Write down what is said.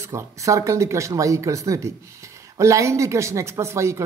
Square. സർക്കിളിന്റെ equation Y equals കിട്ടി. ലൈനിന്റെ equation x plus y equal.